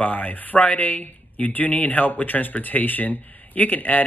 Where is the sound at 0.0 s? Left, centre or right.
Left.